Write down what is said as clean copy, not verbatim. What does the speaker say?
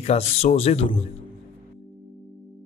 Ka sozê durun.